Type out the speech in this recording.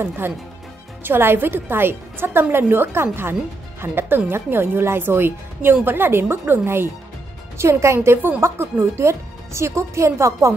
Cẩn thận. Trở lại với thực tại, Sát Tâm lần nữa cảm thán, hắn đã từng nhắc nhở Như Lai rồi, nhưng vẫn là đến bước đường này. Chuyển cảnh tới vùng Bắc Cực núi tuyết, Chi Quốc Thiên và Quảng.